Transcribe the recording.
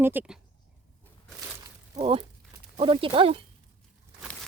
นี่จิก โอ้ย โอ้ โดนจิก เอ้ย